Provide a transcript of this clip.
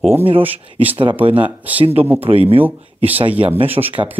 Ο Όμηρος, ύστερα από ένα σύντομο προοίμιο, εισάγει αμέσως κάποιο